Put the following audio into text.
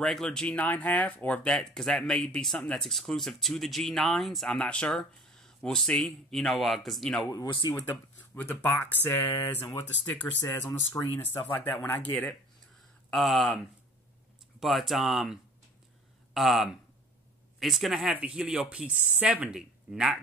Regular G9 have, or if that, because that may be something that's exclusive to the G9s. I'm not sure. We'll see, you know, because, you know, we'll see what the box says and what the sticker says on the screen and stuff like that when I get it. But it's going to have the Helio P70, not